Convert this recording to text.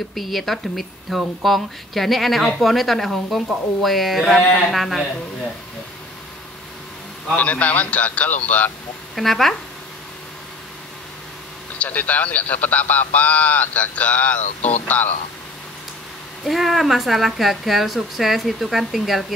Piye to demit Hongkong? Jane enek opone to nek Hongkong kok weran tenan aku. Ini Taiwan gagal loh, Mbak. Kenapa? Jadi Taiwan nggak dapat apa-apa, gagal total. Ya, masalah gagal sukses itu kan tinggal kita.